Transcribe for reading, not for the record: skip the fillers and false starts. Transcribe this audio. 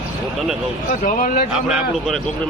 હું તને કહું છું, આપણે આપણું કરે કોકને.